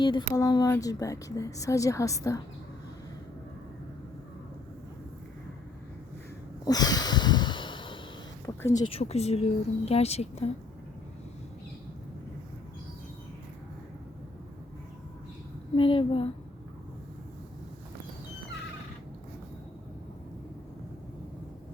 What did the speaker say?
7 falan vardır belki de. Sadece hasta. Of. Bakınca çok üzülüyorum gerçekten. Merhaba.